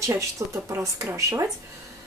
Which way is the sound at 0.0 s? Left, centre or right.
Right.